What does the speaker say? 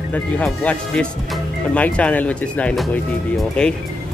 That you have watched this on my channel, which is Dynoboy TV, okay?